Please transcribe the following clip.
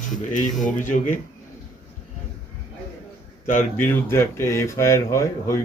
এই অভিযোগে তার বিরুদ্ধে একটা এফআইআর হয়।